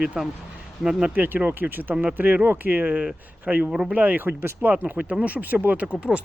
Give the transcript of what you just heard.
Там на 5 років чи там на 3 роки, хай обробляє, хоч безплатно, хоч там, ну, щоб все було тако просто.